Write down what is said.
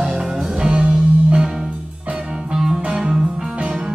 (no speech)